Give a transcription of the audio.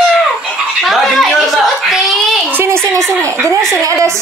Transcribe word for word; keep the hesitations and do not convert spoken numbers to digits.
Mbak Junior, Mbak. Syuting. Sini, sini, sini. Junior sini ada.